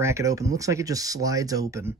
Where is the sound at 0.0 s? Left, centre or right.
Centre.